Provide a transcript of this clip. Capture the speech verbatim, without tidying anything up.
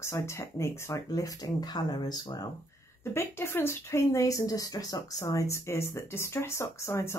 Oxide techniques like lifting colour as well. The big difference between these and Distress Oxides is that Distress Oxides